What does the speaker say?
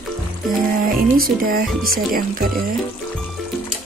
Nah, ini sudah bisa diangkat ya.